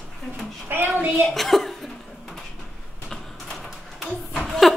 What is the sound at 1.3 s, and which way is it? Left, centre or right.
Chuckle, centre.